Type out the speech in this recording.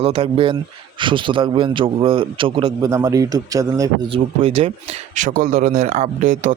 ভালো থাকবেন, সুস্থ থাকবেন, চোখ রাখবেন আমার ইউটিউব চ্যানেলে, ফেসবুক পেজে সকল ধরনের আপডেট।